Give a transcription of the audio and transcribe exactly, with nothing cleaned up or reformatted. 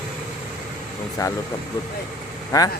สงสารรถครับรถ ฮะ